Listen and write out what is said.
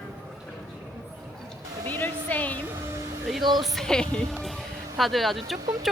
Little same, little same. 다들 아주 조금.